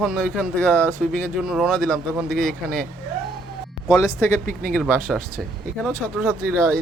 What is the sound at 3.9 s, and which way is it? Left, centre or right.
Speech, centre.